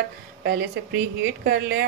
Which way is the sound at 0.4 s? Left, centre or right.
Right.